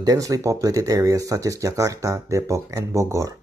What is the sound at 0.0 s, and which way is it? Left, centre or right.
Speech, right.